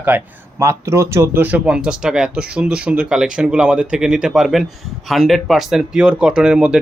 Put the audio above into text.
টাকায়, মাত্র 1450 টাকা। এত সুন্দর সুন্দর কালেকশনগুলো আমাদের থেকে নিতে পারবেন 100% পিওর কটনের মধ্যে।